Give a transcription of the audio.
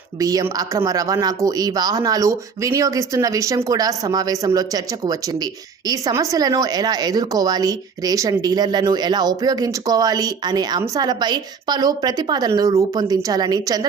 బియ్యం అక్రమ రవాణాకు ఈ వాహనాలు వినియోగిస్తున్న విషయం కూడా సమావేశంలో చర్చకు వచ్చింది. ఈ సమస్యలను ఎలా ఎదుర్కోవాలి, రేషన్ డీలర్లను ఎలా ఉపయోగించుకోవాలి అనే అంశాలపై పలు ప్రతిపాదనలు రూపొందించాలని.